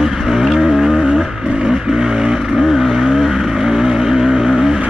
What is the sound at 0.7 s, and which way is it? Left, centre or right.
Vehicle, centre.